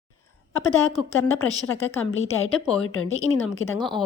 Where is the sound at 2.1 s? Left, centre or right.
Left.